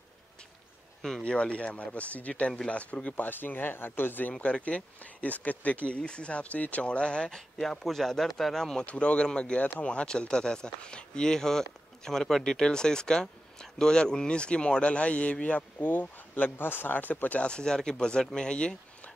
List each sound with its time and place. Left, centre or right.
1.2 s speech: centre; by 4.3 s left
4.3 s speech: left
8.8 s speech: centre
17.5 s speech: centre